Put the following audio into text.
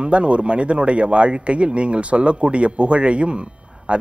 தான் ஒரு மனிதனுடைய வாழ்க்கையில் நீங்கள் சொல்லக்கூடிய புகழையும்.